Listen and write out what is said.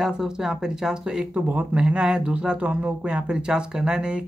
दोस्तों यहाँ पे रिचार्ज तो एक तो बहुत महंगा है, दूसरा तो हम लोगों को यहाँ पे रिचार्ज करना ही नहीं है।